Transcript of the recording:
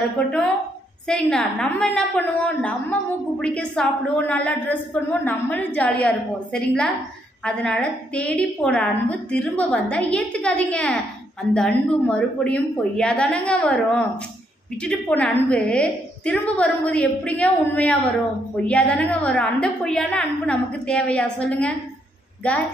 இருக்கட்டும், சரிங்களா? நம்ம என்ன பண்ணுவோம், நம்ம மூக்கு பிடிக்க சாப்பிடுவோம், நல்லா ட்ரெஸ் பண்ணுவோம், நம்மளும் ஜாலியாக இருப்போம், சரிங்களா? அதனால் தேடி போன அன்பு திரும்ப வந்தால் ஏற்றுக்காதீங்க. அந்த அன்பு மறுபடியும் பொய்யாதானங்க வரும். விட்டுட்டு போன அன்பு திரும்ப வரும்போது எப்படிங்க உண்மையாக வரும்? பொய்யாதானங்க வரும். அந்த பொய்யான அன்பு நமக்கு தேவையா சொல்லுங்கள்? காய்ஸ்.